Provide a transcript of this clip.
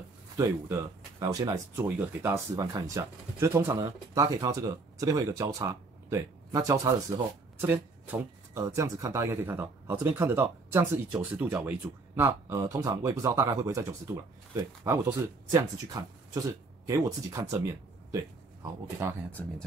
队伍的，来，我先来做一个给大家示范看一下。就是通常呢，大家可以看到这个这边会有一个交叉，对，那交叉的时候，这边从这样子看，大家应该可以看到，好，这边看得到，这样是以90度角为主。那通常我也不知道大概会不会在90度了，对，反正我都是这样子去看，就是给我自己看正面，对，好，我给大家看一下正面这样。